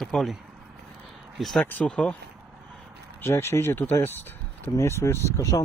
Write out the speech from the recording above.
Topoli. Jest tak sucho, że jak się idzie, tutaj jest, w tym miejscu jest skoszone.